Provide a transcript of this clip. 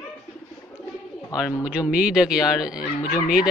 और मुझे उम्मीद है कि यार, मुझे उम्मीद है।